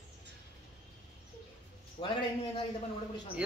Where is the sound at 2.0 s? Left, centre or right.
Left.